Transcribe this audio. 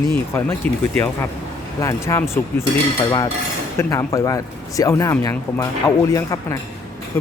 นี่ข่อยมากินก๋วยเตี๋ยวครับร้านชามสุกอยู่สุรินทร์ข่อยว่าเพิ่นถามข่อยว่าสิเอาน้ำหยังผมว่าเอาโอเลี้ยงครับพะนะ